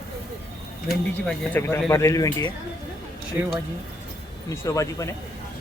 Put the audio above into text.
भेंडीची भाजी आहे. अच्छा मित्रांनो, भरलेली भेंडी आहे. शेवभाजी. आणि शेवभाजी पण आहे.